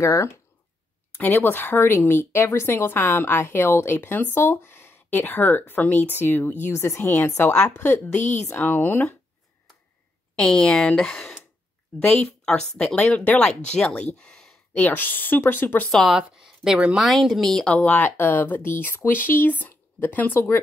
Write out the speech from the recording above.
And it was hurting me every single time I held a pencil. It hurt for me to use this hand. So I put these on, and they're like jelly. They are super, super soft. They remind me a lot of the Squishies, the pencil grip.